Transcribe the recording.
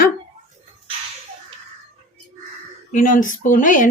ಇನ್ನೊಂದು ಸ್ಪೂನು.